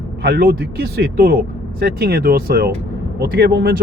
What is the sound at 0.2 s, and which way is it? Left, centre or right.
Speech, right.